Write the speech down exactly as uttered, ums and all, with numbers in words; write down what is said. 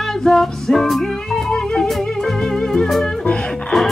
Up singing.